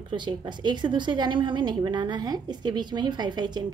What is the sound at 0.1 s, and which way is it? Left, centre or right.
A woman's voice, centre.